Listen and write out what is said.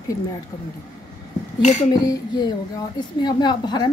फिर मैं ऐड करूँगी। ये तो मेरी ये हो गया। और इसमें अब मैं अब हरा।